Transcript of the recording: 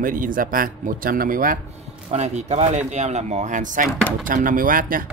Made in Japan 150W. Con này thì các bác lên cho em là mỏ hàn xanh 150W nhá.